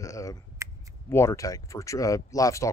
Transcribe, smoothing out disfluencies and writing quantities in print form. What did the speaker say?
water tank for livestock.